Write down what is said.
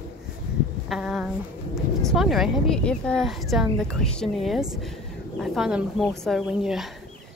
Just wondering, have you ever done the questionnaires? I find them more so when you're